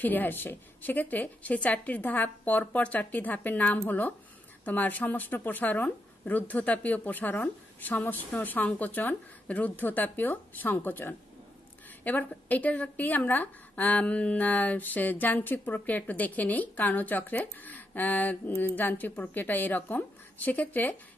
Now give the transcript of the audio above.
ফিরে আসে। সেক্ষেত্রে সেই চারটির ধাপ, পরপর চারটি ধাপের নাম হলো তোমার সমোষ্ণ প্রসারণ, রুদ্ধতাপীয় প্রসারণ, সমোষ্ণ সংকোচন, রুদ্ধতাপীয় সংকোচন। এবার এটার একটি আমরা যান্ত্রিক প্রক্রিয়া একটু দেখে নেই। কার্নো চক্রের যান্ত্রিক প্রক্রিয়াটা এরকম। সেক্ষেত্রে